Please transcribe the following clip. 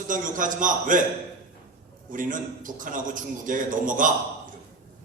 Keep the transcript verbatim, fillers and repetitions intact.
욕하지 마. 왜? 우리는 북한하고 중국에 넘어가.